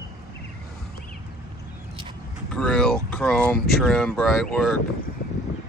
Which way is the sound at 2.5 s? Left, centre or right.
Centre.